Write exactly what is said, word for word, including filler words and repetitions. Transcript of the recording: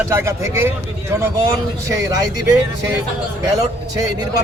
জায়গা থেকে জনগণ সেই রায় দিবে, সেই ব্যালট, সেই নির্বাচন।